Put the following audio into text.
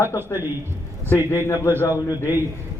Багато століть цей день наближав людей.